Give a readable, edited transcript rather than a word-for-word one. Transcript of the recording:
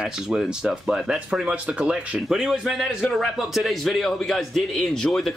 Matches with it and stuff, but that's pretty much the collection. But anyways, man, that is going to wrap up today's video. I hope you guys did enjoy the